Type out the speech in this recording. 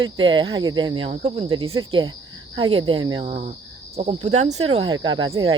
때 하게 되면, 그분들이 있을 때 하게 되면 조금 부담스러워 할까봐 제가.